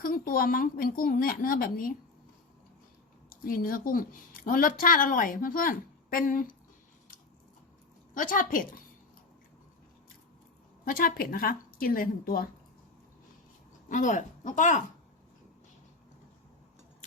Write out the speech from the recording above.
ครึ่งตัวมั้งเป็นกุ้งเนี่ยเนื้อแบบนี้ นี่เนื้อกุ้งแล้วรสชาติอร่อยเพื่อนๆเป็น รสชาติเผ็ด รสชาติเผ็ดนะคะ กินเลยหนึ่งตัว อร่อย แล้วก็